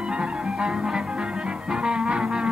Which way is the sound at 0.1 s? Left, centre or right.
Centre.